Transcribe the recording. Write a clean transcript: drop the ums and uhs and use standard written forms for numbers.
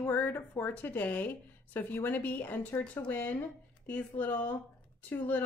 Word for today. So if you want to be entered to win these two little